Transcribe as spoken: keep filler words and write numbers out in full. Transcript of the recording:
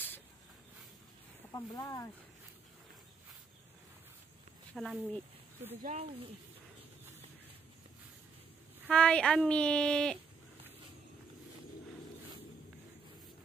delapan belas. Sana Ami. Sudah jauh. Hai Ami.